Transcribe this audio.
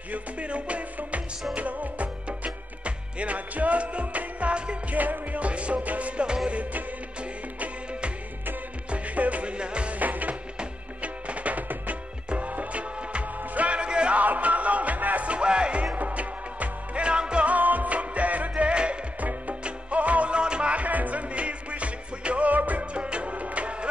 You've been away from me so long, and I just don't think I can carry on. So I started every night, trying to get all my loneliness away, and I'm gone from day to day, all on my hands and knees, wishing for your return.